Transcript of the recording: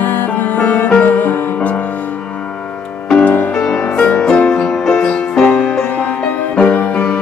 Have a heart.